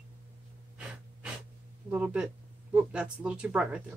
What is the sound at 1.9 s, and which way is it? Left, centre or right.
Speech, centre.